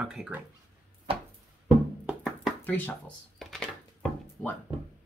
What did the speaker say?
Okay, great. 3 shuffles. 1.